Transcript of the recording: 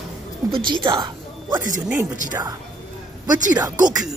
Vegeta! What is your name, Vegeta? Vegeta Goku!